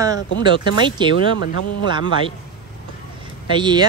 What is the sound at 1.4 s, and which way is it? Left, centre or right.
Speech, left.